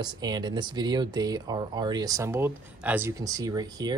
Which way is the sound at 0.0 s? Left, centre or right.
Centre.